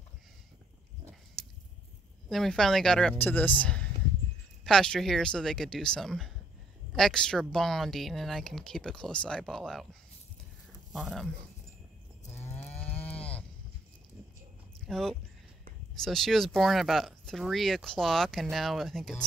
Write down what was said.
Then we finally got her up to this pasture here so they could do some extra bonding and I can keep a close eyeball out on them. Oh, so she was born about 3 o'clock and now I think it's